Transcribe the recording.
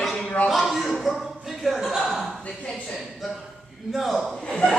Not you, purple pink hair guy. The kitchen. No.